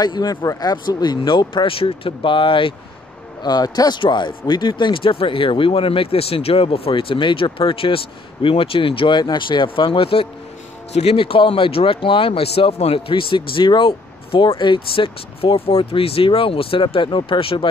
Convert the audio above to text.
You in for absolutely no pressure to buy test drive. We do things different here. We want to make this enjoyable for you. It's a major purchase. We want you to enjoy it and actually have fun with it. So give me a call on my direct line, my cell phone at 360-486-4430, and we'll set up that no pressure buy.